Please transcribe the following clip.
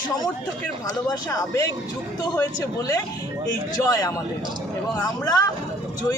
সমর্থকের ভালোবাসা, আবেগ যুক্ত হয়েছে বলে এই জয় আমাদের, এবং আমরা জয়ী।